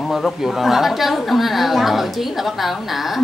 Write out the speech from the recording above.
Rút vô trong đó. Có trứng trong đó là hội chiến là bắt đầu nó nở.